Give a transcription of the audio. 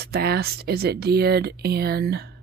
Fast as it did in